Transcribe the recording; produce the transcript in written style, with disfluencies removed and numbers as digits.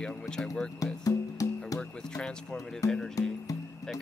On which I work with. I work with transformative energy that